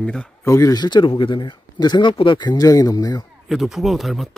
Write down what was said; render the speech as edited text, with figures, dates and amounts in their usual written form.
여기를 실제로 보게 되네요. 근데 생각보다 굉장히 넓네요. 얘도 푸바오 닮았다.